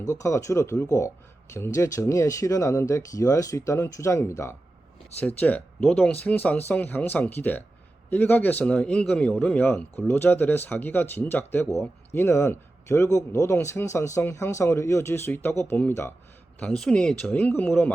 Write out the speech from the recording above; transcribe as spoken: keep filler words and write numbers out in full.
양극화가 줄어들고 경제 정의에 실현하는 데 기여할 수 있다는 주장입니다. 셋째, 노동 생산성 향상 기대. 일각에서는 임금이 오르면 근로자들의 사기가 진작되고 이는 결국 노동 생산성 향상으로 이어질 수 있다고 봅니다. 단순히 저임금으로.